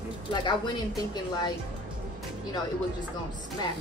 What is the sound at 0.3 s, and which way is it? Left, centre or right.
Speech, centre.